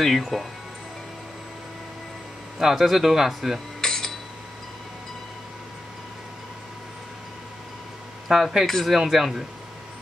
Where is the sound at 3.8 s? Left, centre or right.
Centre.